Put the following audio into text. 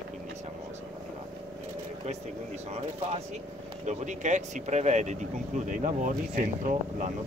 Quindi siamo arrivati. Queste quindi sono le fasi, dopodiché si prevede di concludere i lavori entro l'anno.